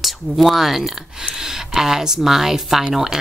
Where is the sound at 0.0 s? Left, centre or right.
Centre.